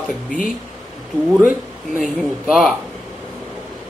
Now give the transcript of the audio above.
तक भी दूर नहीं होता।